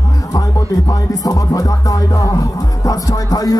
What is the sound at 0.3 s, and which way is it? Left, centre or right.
Music, left.